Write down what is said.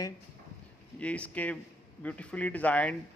ये इसके beautifully designed.